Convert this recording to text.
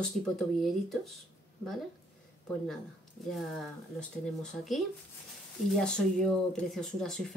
Tipo tobilleritos, ¿vale? Pues nada, ya los tenemos aquí. Y ya soy yo, preciosura, soy